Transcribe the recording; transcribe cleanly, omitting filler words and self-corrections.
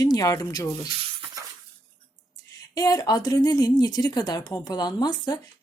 Yardımcı olur. Eğer adrenalin yeteri kadar pompalanmazsa.